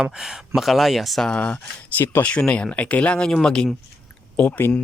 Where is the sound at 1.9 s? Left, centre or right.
Left.